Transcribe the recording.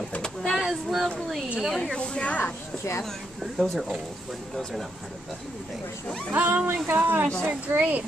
That is lovely. Your stash, Jeff. Those are old. Those are not part of the thing. Oh my gosh, they're great.